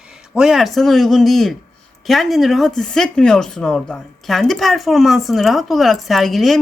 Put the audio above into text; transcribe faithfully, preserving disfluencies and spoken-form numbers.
O yer sana uygun değil. Kendini rahat hissetmiyorsun orada. Kendi performansını rahat olarak sergileyemiyorsun.